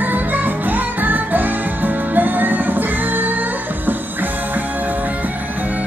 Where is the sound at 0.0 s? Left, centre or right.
Right.